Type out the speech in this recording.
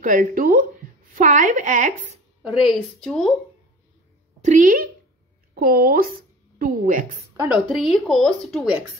Equal to 5x raise to 3 cos 2x. കണ്ടോ? 3 cos 2x.